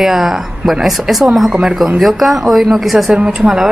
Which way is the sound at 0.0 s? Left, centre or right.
Centre.